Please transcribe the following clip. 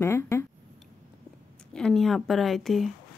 में। एंड यहाँ पर आए थे।